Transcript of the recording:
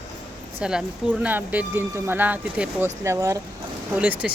चला, मी पूर्ण अपडेट देईन तुम्हाला तिथे पोहोचल्यावर पोलीस स्टेशन.